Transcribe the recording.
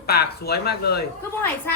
ปากสวยมากเลย คือบ่ให้ใส่